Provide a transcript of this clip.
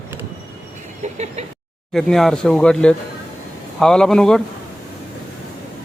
आरसे उघडलेत. हवाला पण उघड.